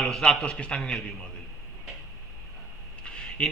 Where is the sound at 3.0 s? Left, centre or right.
Centre.